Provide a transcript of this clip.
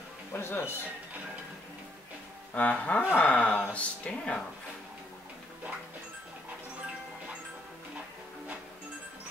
What is this? Aha! Stamp.